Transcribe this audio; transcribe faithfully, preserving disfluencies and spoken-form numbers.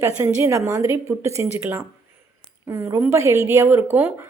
பிசைஞ்சு இந்த மாதிரி புட்டு செஞ்சுக்கலாம். ரொம்ப ஹெல்த்தியாகவும் இருக்கும்.